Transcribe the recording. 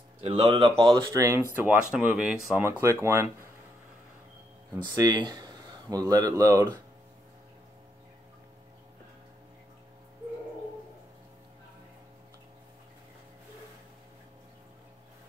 It loaded up all the streams to watch the movie, so I'm gonna click one and see. We'll let it load.